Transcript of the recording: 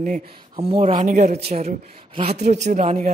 అమ్మో రాణిగారు వచ్చారు, రాత్రి వచ్చి రాణిగారు.